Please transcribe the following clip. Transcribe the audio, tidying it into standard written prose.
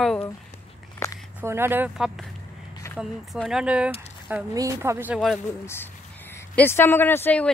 For another me popping some water balloons. This time I'm gonna say.